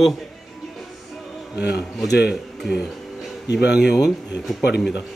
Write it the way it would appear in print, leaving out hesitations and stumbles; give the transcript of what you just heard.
예, 어제 그 입양해온 북발입니다.